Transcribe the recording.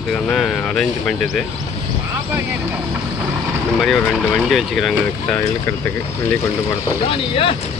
இதுக்கான அரேஞ்ச்மெண்ட் இது. இந்த மாதிரி ஒரு ரெண்டு வண்டி வச்சுக்கிறாங்க, இதுக்கு இழுக்கிறதுக்கு, வெளியே கொண்டு போகிறதுக்கு.